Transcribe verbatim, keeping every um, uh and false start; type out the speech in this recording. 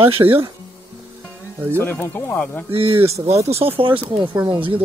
Aí, ó. Aí, ó. Só levantou um lado, né? Isso, agora tu só força com o formãozinho do